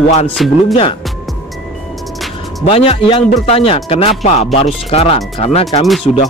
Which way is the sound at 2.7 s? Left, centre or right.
Left.